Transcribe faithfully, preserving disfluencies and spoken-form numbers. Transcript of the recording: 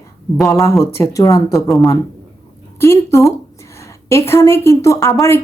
বলা হচ্ছে চূড়ান্ত প্রমাণ। কিন্তু এখানে কিন্তু আবার।